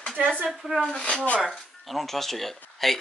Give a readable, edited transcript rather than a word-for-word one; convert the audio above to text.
Dad said put it on the floor. I don't trust her yet. Hey,